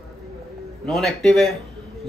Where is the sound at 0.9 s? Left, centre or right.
Centre.